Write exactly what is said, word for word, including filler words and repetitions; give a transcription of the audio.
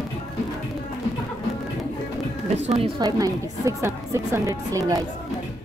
This one is five ninety, six, six hundred sling, guys.